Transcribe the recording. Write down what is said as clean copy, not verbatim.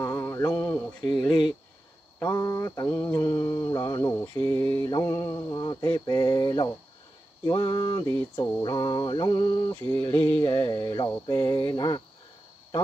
Lông xì li đó tăng nhung là nụ xì long thế bề lộ yuan đi chủ là long xì li lộ bề na.